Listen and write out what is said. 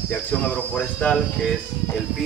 De Acción Agroforestal, que es el